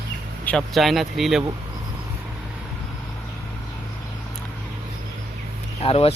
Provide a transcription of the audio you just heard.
সব চায়না 3 লেবু। আরও আছে।